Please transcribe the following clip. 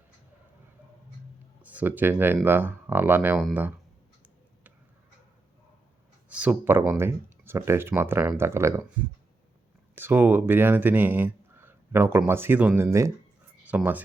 So change అయిందా, అలానే ఉందా? సూపర్గా ఉంది. సో టేస్ట్ మాత్రం ఏం తగ్గలేదు. సో బిర్యానీ తిని ఇక్కడ ఒక మసీదు ఉంది. సో మసీద్.